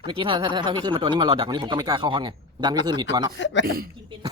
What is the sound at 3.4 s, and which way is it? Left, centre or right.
Speech, left.